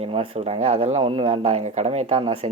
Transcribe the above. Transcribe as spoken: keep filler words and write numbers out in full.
மாதிரி சொல்கிறாங்க. அதெல்லாம் ஒன்றும் வேண்டாம், எங்கள் கடமையை தான் நான் செஞ்சேன்.